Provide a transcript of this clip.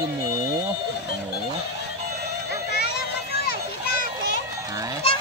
คือหมู หมู ป๊าป๊าเรามาดูหน่อยชีต้าสิ ไหน